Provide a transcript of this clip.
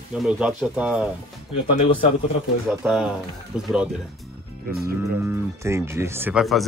Não, meu jato já tá... Já tá negociado com outra coisa. Já tá pros brother. Entendi. Você vai fazer.